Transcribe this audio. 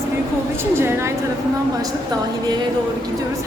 Büyük olduğu için cerrahi tarafından başladık. Dahiliyeye doğru gidiyoruz.